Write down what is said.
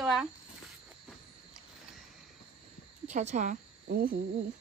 啊，叉叉五虎五。